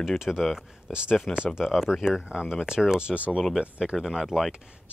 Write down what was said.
Due to the stiffness of the upper here, the material is just a little bit thicker than I'd like.